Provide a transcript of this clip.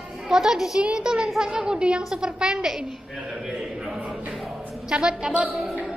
Foto di sini tuh lensanya kudu yang super pendek ini. Cabut, cabut.